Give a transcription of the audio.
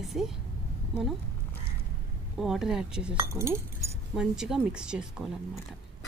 మనం water add చేసేసుకొని మంచిగా మిక్స్ చేసుకోవాలన్నమాట.